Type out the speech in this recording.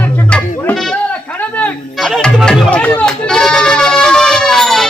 இருக்கின்றோம். கடமை. அனைத்து.